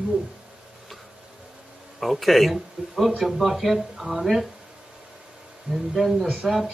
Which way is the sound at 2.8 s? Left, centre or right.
Right.